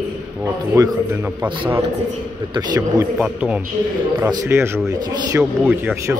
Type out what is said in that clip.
Вот выходы на посадку. Это все будет потом. Прослеживайте. Все будет. Я все.